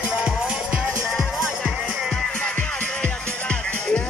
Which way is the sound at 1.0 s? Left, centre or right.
Centre.